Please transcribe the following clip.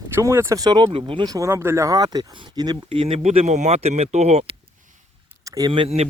Чому я це все роблю? Бо, ну, що вона буде лягати і не будемо мати ми того, і ми не.